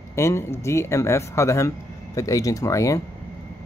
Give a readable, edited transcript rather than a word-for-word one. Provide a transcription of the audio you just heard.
NDMF، هذا هم فد agent معين.